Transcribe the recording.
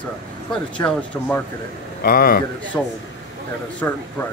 Quite a challenge to market it, get it sold at a certain price.